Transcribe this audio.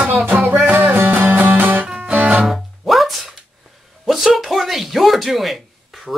What? What's so important that you're doing?